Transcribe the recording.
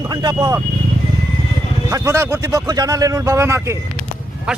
ঘন্টা পর হাসপাতাল কর্তৃপক্ষ জানালেন ওর বাবা মাকে।